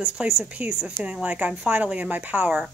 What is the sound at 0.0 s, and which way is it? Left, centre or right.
A woman's voice, centre.